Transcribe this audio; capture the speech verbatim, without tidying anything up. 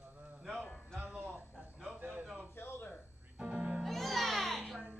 No, not at all. Nope, nope, nope. Killed her. Look at that!